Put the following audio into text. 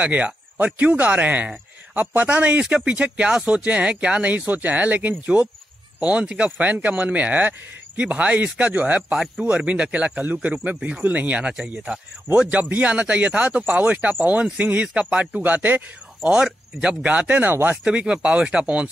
गया और क्यों गा रहे हैं। अब पता नहीं इसके पीछे क्या सोचे हैं क्या नहीं सोचे हैं, लेकिन जो पवन सिंह का फैन का मन में है कि भाई इसका जो है पार्ट 2 अरविंद अकेला कल्लू के रूप में बिल्कुल नहीं आना चाहिए था। वो जब भी आना चाहिए था तो पावर स्टार पवन सिंह ही इसका पार्ट 2 गाते, और जब गाते ना वास्तविक में पावर स्टार पवन।